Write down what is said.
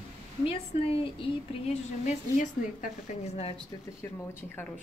Местные и приезжие. Местные, так как они знают, что эта фирма очень хорошая.